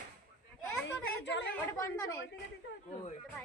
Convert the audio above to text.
ওটা বন্ধ নেই। কই?